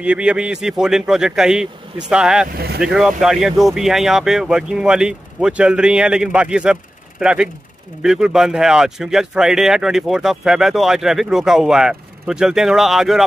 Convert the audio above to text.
ये भी अभी इसी 4 लेन प्रोजेक्ट का ही हिस्सा है। देख रहे हो आप, गाड़ियाँ जो भी हैं यहाँ पे वर्किंग वाली वो चल रही हैं, लेकिन बाकी सब ट्रैफिक बिल्कुल बंद है आज, क्योंकि आज फ्राइडे है, 24 ऑफ फेब है, तो आज ट्रैफिक रोका हुआ है। तो चलते हैं थोड़ा आगे और।